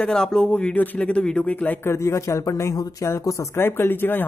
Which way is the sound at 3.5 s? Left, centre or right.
Left.